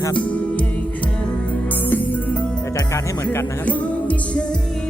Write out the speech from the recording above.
ครับ จะจัดการให้เหมือนกันนะครับ ไม่ใช่